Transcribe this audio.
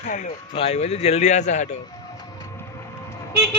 ভাই বলছে জলদি আসা হাঁটো।